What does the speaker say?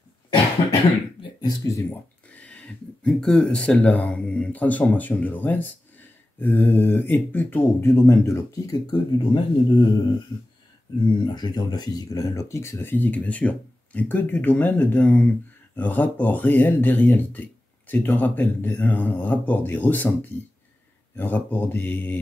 Excusez-moi. Que celle-là, transformation de Lorentz, est plutôt du domaine de l'optique que du domaine de, je veux dire de la physique. L'optique, c'est la physique, bien sûr, et que du domaine d'un rapport réel des réalités. C'est un rapport des ressentis, un rapport des